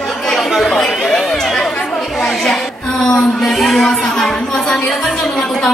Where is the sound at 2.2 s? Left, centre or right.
Centre.